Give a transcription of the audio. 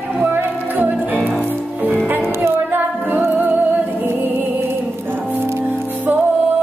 You weren't good enough, and you're not good enough for.